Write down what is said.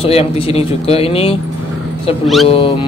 Yang di sini juga ini sebelum